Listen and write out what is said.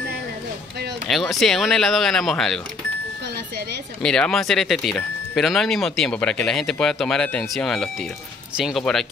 Una de las dos, pero Sí, en una de las dos ganamos algo. Con la cereza. Mire, vamos a hacer este tiro, pero no al mismo tiempo, para que la gente pueda tomar atención a los tiros. 5 por aquí.